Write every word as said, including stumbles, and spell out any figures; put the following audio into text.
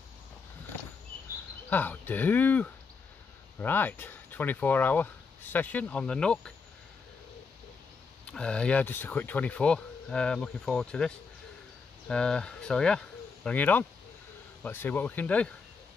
I'll do. Right, twenty-four hour session on the Nook. Uh, yeah, just a quick twenty-four. Uh, I'm looking forward to this. Uh, so yeah, bring it on. Let's see what we can do.